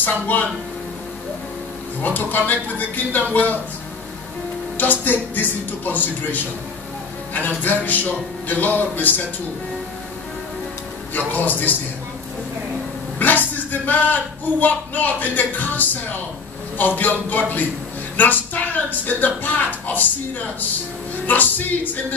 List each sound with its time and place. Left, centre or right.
0.0 s speech: left
2.0 s speech: left
4.7 s speech: left
7.4 s speech: left
11.1 s speech: left
13.2 s a sound: left
14.6 s speech: left
21.3 s speech: left